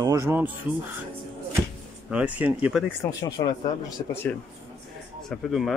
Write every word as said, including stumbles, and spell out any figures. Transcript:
Rangement en dessous. Alors est-ce qu'il n'y a, a pas d'extension sur la table? Je sais pas si c'est un peu dommage.